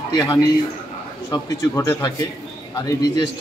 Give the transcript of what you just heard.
হানি সব কিছু ঘটে থাকে। আর এই ডিজাস্টার।